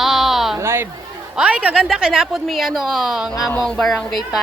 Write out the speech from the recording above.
Oh. Live. Ay, kaganda kinapod mi ano ang among barangay.